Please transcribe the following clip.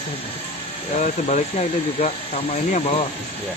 Sebaliknya itu juga sama ini yang bawah.